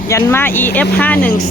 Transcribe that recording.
ยันมา EF 5 1